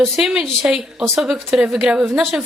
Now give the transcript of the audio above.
Losujemy dzisiaj osoby, które wygrały w naszym